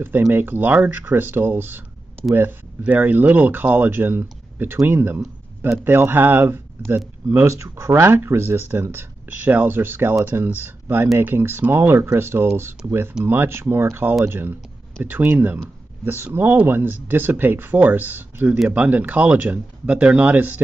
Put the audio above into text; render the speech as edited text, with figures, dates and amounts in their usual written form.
If they make large crystals with very little collagen between them, but they'll have the most crack-resistant shells or skeletons by making smaller crystals with much more collagen between them. The small ones dissipate force through the abundant collagen, but they're not as